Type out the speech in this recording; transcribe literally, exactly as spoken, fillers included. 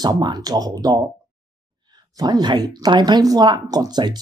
手慢咗好多，反而係大批烏克蘭國際。